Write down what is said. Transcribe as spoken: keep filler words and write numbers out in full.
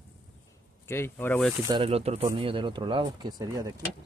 Ok, ahora voy a quitar el otro tornillo del otro lado, que sería de aquí.